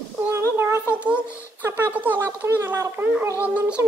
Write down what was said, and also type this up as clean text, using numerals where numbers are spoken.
இது வந்து தோசைக்கு, சப்பாத்திக்கு எல்லாத்துக்குமே நல்லாயிருக்கும். ஒரு 2 நிமிஷம்.